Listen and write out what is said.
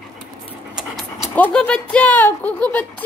Cocoa बच्चा, cocoa बच्चा।